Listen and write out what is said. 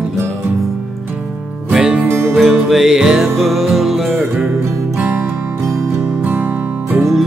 Love. When will they ever learn?